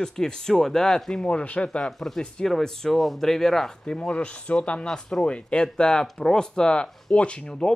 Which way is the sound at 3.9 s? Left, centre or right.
Centre.